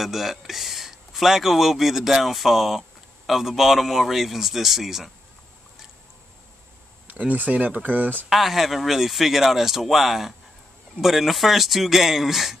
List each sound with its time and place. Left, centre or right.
0.0 s speech: centre
7.1 s speech: right
8.3 s speech: centre